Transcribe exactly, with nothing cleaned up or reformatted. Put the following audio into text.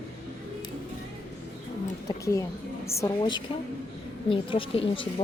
Такі сорочки. Ні, трошки інші.